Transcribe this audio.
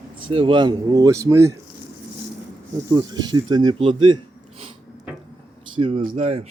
Це Ван восьмий. Тут щитані плоди. Всі ми знаємо.